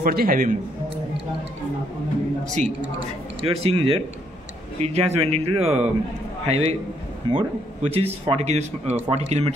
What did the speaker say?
For the highway mode. See, you are seeing there, it has went into highway mode, which is 40 kilometers.